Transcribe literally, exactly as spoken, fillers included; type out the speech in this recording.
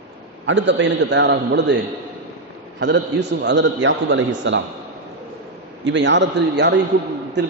அடுத்த பையனுக்கு தயாராகும் பொழுது ஹதரத் யூசுப் ஹதரத் யாக்கூப் அலைஹிஸ்ஸலாம் இவன் யாரை திரு யாரையும் கூ- திரு.